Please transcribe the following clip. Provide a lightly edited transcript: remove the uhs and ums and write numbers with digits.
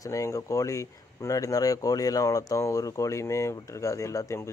எங்கள் கோழி முன்னாடி நிறைய கோழியெல்லாம் வளர்த்தோம். ஒரு கோழியுமே விட்டுருக்காது, எல்லாத்தையும்.